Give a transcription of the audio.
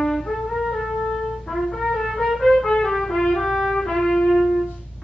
(no speech)